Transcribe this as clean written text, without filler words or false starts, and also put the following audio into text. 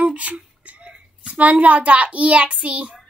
SpongeBob.exe.